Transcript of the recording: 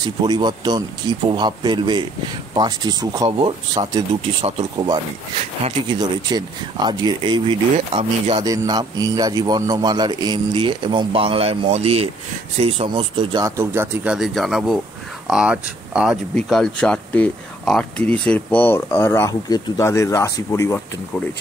পরিবর্তন কি প্রভাব ফেলবে? পাঁচটি সুখবর, সাথে দুটি সতর্কবাণী। হ্যাঁ, ঠিকই ধরেছেন। আজকের এই ভিডিওয়ে আমি যাদের নাম ইংরাজি বর্ণমালার এম দিয়ে এবং বাংলায় ম দিয়ে সেই সমস্ত জাতক জাতিকাদের জানাবো। আজ বিকাল 4:38-এর পর রাহু কেতু তাদের রাশি পরিবর্তন করেছে।